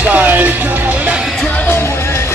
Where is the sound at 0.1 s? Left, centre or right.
Right.